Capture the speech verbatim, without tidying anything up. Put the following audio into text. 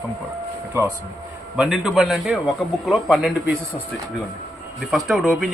మొత్తం కూడా ఇట్లా వస్తుంది. Bundle to bundle అంటే ఒక బుక్ లో పన్నెండు పీసెస్ వస్తాయి. ఇదిగోండి, ఇది ఫస్ట్ ఒకటి ఓపెన్.